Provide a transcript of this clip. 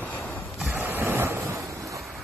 (no speech)